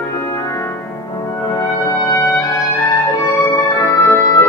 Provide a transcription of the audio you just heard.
(no speech)